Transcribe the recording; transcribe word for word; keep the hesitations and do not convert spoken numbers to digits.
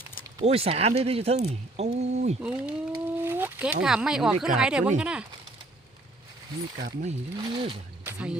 โอ้ยสามเลยพี่อยู่เทิงนี่โอ้ย โอ้แกะกาบไม่ออกขึ้นหลายเดี๋ยวเบิ่งกันนะ นี่กาบไม่เด้อบ้าน ใส่